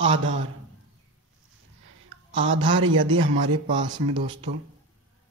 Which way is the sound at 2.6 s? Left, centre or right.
Centre.